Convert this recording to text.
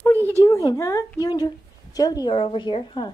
What are you doing, huh? You and Jody are over here, huh?